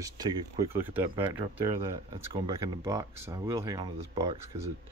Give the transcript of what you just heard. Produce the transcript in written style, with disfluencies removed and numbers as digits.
Just take a quick look at that backdrop there. That's going back in the box. I will hang on to this box because it